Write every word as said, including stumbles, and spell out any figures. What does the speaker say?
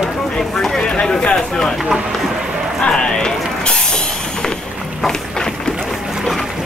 Hey, pretty good. How you guys doing? Hi.